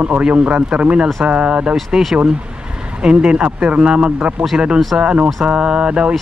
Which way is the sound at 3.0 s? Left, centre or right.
Right.